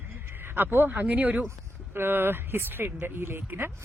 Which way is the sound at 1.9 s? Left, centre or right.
Right.